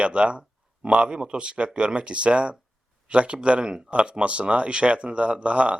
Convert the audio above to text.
Ya da mavi motosiklet görmek ise rakiplerin artmasına, iş hayatında daha